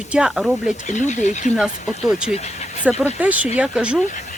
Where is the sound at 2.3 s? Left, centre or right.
Left.